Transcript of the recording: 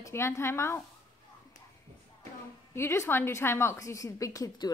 To be on timeout? No. You just want to do timeout because you see the big kids do it.